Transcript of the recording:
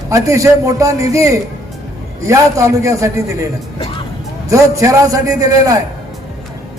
अतिशय मोठा निधी या तालुक्यासाठी दिलेला आहे, जत शहरासाठी दिलेला आहे.